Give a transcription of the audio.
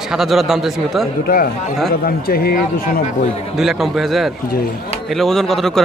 সাদা জোড়ার দাম চাইছেন কত? দুটা দাম চাই 290। 2,90,000। জি। এগুলো ওজন কতটুকু করে?